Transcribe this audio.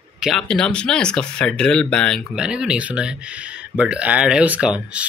क्या आपने नाम सुना है इसका, फेडरल बैंक? मैंने तो नहीं सुना है, बट ऐड है उसका।